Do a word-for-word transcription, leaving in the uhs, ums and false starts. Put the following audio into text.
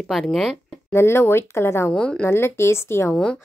பாருங்கள். நல்ல ஒயிட் கலராகவும் நல்ல டேஸ்டியாகவும்.